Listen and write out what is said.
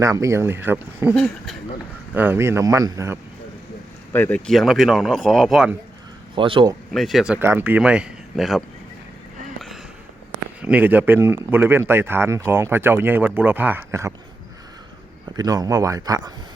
น้ำอีหยังนี่ครับ มีน้ำมันนะครับ ใต้ตะเกียงเนาะพี่น้องเนาะขอพร ขอโชคในเทศกาลปีใหม่นะครับ นี่ก็จะเป็นบริเวณใต้ฐานของพระเจ้าใหญ่วัดบุรพานะครับ พี่น้องมาไหว้พระ